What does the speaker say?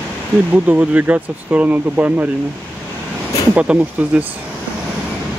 И буду выдвигаться в сторону Дубай-Марины. Ну, потому что здесь